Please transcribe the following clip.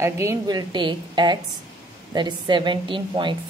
Again we'll take x, that is 17.5.